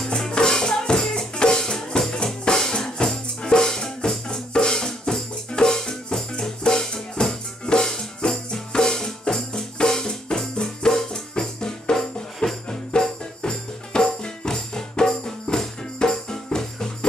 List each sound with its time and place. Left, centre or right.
0.0 s music: centre